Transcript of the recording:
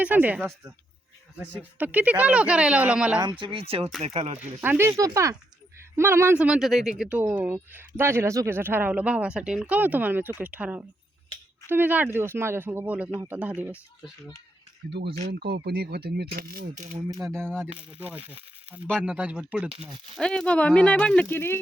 संध्या. असंच असतं नशीब. तर किती कालवा करायला लावला मला. आमची बी इच्छा होत नाही कालवा केल्याशिवाय. आणि दिस पप्पा, मला माणसं म्हणतात इथे की तू दाजीला चुकीचं ठरवलं भावासाठी, आणि केव्हा तुम्हाला मी चुकीचं ठरवलं? तुम्हीच 8 दिवस माझ्यासंग बोलत नव्हता, 10 दिवस. हे दोघं जण कवा पण एक होते मित्रांनो, त्यामुळे मी नादी लागत दोघांच्या आणि भांडणात अजिबात पडत नाही. ए बाबा, मी नाही भांडणं केली.